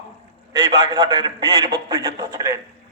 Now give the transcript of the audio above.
এই বাগেরহাটের বীর মুক্তিযোদ্ধা ছিলেন।